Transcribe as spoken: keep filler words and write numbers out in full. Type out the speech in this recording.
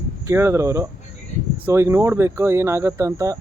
ಕೇಳಿದ್ರು ಅವರು. ಸೊ ಈಗ ನೋಡಬೇಕು ಏನಾಗತ್ತಂತ.